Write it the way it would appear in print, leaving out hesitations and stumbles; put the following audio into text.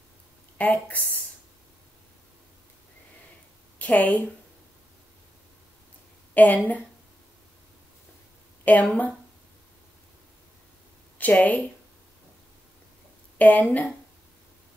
X, K, N, M, J, N.